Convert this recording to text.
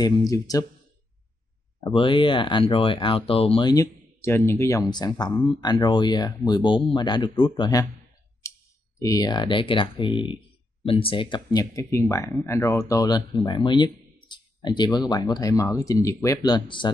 Xem YouTube với Android Auto mới nhất trên những cái dòng sản phẩm Android 14 mà đã được root rồi ha. Thì để cài đặt thì mình sẽ cập nhật cái phiên bản Android Auto lên phiên bản mới nhất. Anh chị và các bạn có thể mở cái trình duyệt web lên, sau.